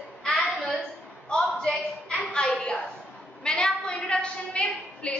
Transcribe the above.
animals, objects and ideas. मैंने आपको introduction में प्लेसेस।